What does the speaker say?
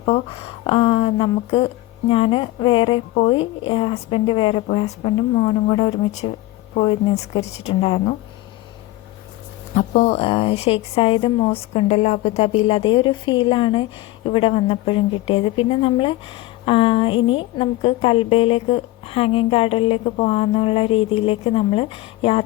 അപ്പോൾ നമുക്ക് ഞാൻ വേറെ പോയി, ഹസ്ബൻഡ് വേറെ പോയി, ഹസ്ബൻഡും മോനും കൂടെ ഒരുമിച്ച് പോയി നിസ്കരിച്ചിട്ടുണ്ടായിരുന്നു. അപ്പോൾ Sheikh Zayed mosque ഉണ്ടല്ലോ അബുദാബിയിൽ, അതേ ഒരു ഫീലാണ് ഇവിടെ വന്നപ്പോഴും കിട്ടിയത്. പിന്നെ നമ്മൾ ഇനി നമുക്ക് കൽബയിലേക്ക്, ഹാങ്ങിങ് ഗാർഡനിലേക്ക് പോകാമെന്നുള്ള രീതിയിലേക്ക് നമ്മൾ യാത്ര.